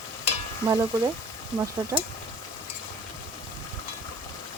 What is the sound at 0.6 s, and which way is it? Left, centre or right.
Speech, centre.